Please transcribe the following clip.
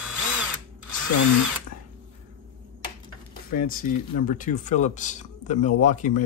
Some fancy number 2 Phillips that Milwaukee